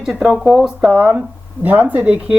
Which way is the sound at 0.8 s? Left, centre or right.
Right.